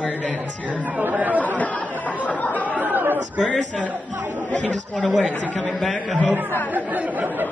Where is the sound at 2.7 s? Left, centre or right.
Right.